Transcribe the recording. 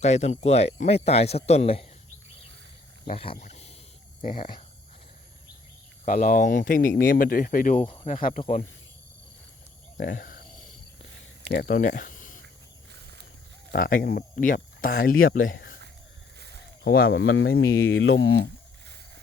ใกล้ต้นกล้วยไม่ตายสักต้นเลย นะครับ นี่ฮะ ก็ลองเทคนิคนี้มาไปดูนะครับทุกคน นะ เนี่ยต้นเนี้ย ตายกันหมดเรียบตายเรียบเลย เพราะว่ามันไม่มีลม